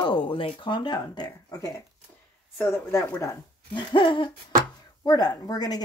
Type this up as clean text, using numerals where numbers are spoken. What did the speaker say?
Like, calm down there. Okay. So that we're done. We're done. We're going to get